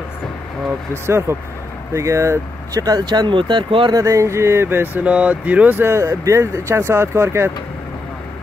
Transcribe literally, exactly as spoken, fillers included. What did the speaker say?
بسیار خوب. دیگه چقدر چند موتر کار نده اینجا؟ به اصطلاح دیروز بیل چند ساعت کار کرد؟